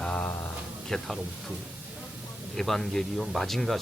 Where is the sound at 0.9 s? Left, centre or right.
Centre.